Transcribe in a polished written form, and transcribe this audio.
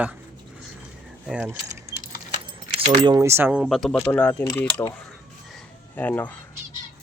Ayan. So yung isang bato-bato natin dito, ayan o.